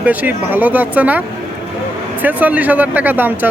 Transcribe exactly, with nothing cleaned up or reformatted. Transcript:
বেশি ভালো যাচ্ছে না। ছেচল্লিশ হাজার টাকা দাম।